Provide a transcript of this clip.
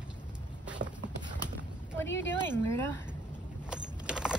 What are you doing, weirdo?